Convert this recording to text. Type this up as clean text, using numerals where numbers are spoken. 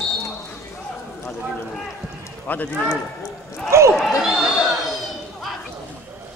Haide bine, Nunu. Haide bine, Nunu.